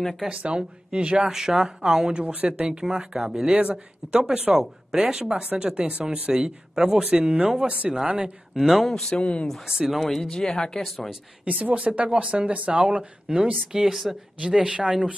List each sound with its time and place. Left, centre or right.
0.3 s speech: right
1.3 s speech: centre
2.2 s speech: right
3.5 s a woman's voice: right
4.1 s speech: centre
6.3 s speech: centre
8.8 s speech: centre
9.1 s speech: left
9.7 s speech: centre
10.0 s speech: centre
10.3 s speech: centre
10.8 s speech: centre
11.4 s a woman's voice: right; by 14.1 s centre
14.4 s speech: right